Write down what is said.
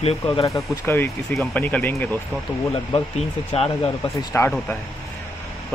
Flip वगैरह का कुछ का भी किसी कंपनी का लेंगे दोस्तों तो वो लगभग 3 से 4 हज़ार रुपये से स्टार्ट होता है।